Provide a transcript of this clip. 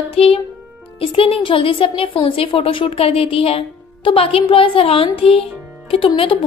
थी, इसलिए निंग जल्दी से अपने फोन से फोटोशूट कर देती है। तो बाकी एम्प्लॉयज हैरान थी कि तुमने तो।